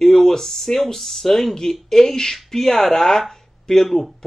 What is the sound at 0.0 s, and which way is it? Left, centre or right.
A man's voice, centre.